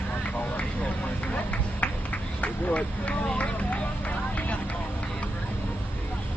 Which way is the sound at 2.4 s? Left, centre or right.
Left.